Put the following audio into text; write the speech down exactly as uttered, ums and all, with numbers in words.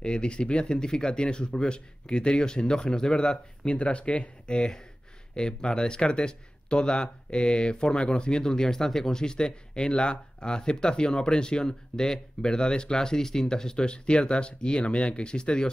Eh, disciplina científica tiene sus propios criterios endógenos de verdad, mientras que eh, eh, para Descartes toda eh, forma de conocimiento en última instancia consiste en la aceptación o aprehensión de verdades claras y distintas, esto es, ciertas, y en la medida en que existe Dios.